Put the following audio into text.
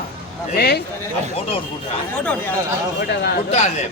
Photo కొట్టాలి.